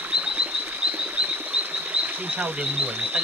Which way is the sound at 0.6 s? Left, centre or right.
Right.